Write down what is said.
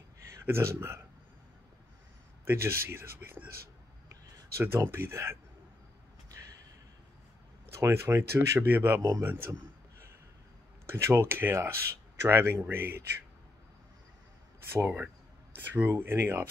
It doesn't matter. They just see it as weakness. So don't be that. 2022 should be about momentum. Control chaos, driving rage forward through any obstacle.